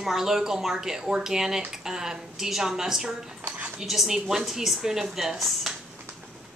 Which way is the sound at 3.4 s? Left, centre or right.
Right.